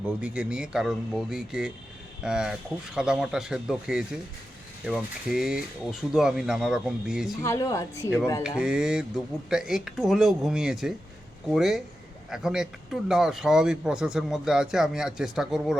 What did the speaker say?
বৌদিকে নিয়ে, কারণ বৌদিকে খুব সাদামাটা সেদ্ধ খেয়েছে এবং খেয়ে ওষুধও আমি নানা রকম দিয়েছি। ভালো আছি এবং খেয়ে দুপুরটা একটু হলেও ঘুমিয়েছে, করে এখন একটু স্বাভাবিক প্রসেসের মধ্যে আছে। আমি আর চেষ্টা করব।